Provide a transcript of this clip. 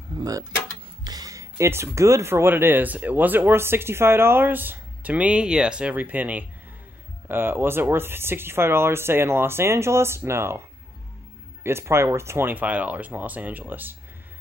But it's good for what it is. Was it worth $65? To me, yes, every penny. Was it worth $65, say, in Los Angeles? No. It's probably worth $25 in Los Angeles.